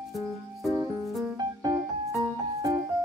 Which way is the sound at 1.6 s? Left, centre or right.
Centre.